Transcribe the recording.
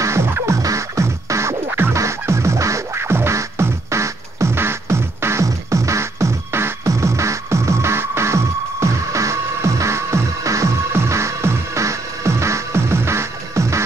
(no speech)